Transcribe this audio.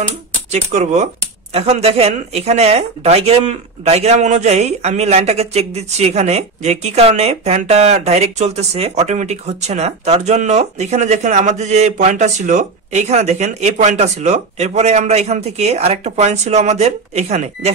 Check করব। এখন দেখেন এখানে ডায়াগ্রাম অনুযায়ী আমি লাইনটাকে চেক দিচ্ছি এখানে, যে কি কারণে ফ্যানটা ডাইরেক্ট চলতেছে, অটোমেটিক হচ্ছে না। তার জন্য এখানে দেখেন আমাদের যে পয়েন্টটা ছিল, এইখানে দেখেন এই পয়েন্টটা ছিল, এরপরে আমরা এখান থেকে আরেকটা পয়েন্ট ছিল আমাদের এখানে।